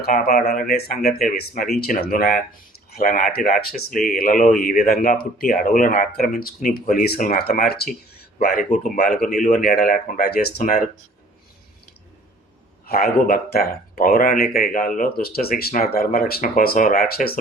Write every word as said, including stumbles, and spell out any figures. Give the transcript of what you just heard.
కాపాడాలనే సంగతే విస్మరించినందున అలనాటి రాక్షసులు ఇళ్లలో ఈ విధంగా పుట్టి అడవులను ఆక్రమించుకుని పోలీసులను హతమార్చి వారి కుటుంబాలకు నిలువ నీడ లేకుండా చేస్తున్నారు. ఆగు భక్త, పౌరాణిక యుగాల్లో దుష్ట శిక్షణ ధర్మరక్షణ కోసం రాక్షసులు.